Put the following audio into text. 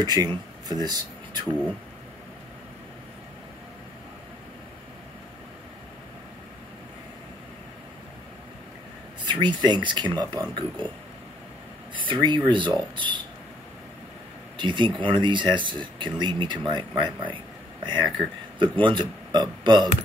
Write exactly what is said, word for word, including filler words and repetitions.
Searching for this tool. Three things came up on Google. Three results. Do you think one of these has to can lead me to my, my, my, my hacker? Look, one's a, a bug.